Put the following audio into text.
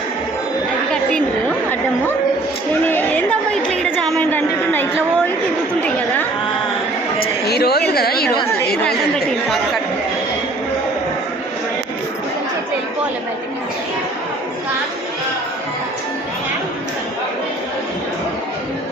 అది కట్టిండ్రు అడ్డము. నేను ఏందమ్మా ఇట్లా ఇక్కడ జామ్ అయింది అంటున్నా, ఇట్లా పోయి తిరుగుతుంటాయి కదా. ఈ రోజు కదా, ఈ రోజు అడ్డం పెట్టిండ్రు. ఇట్లా వెళ్ళిపోవాలి బయటికి.